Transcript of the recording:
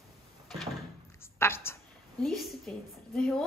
Start. Liefste Peter, de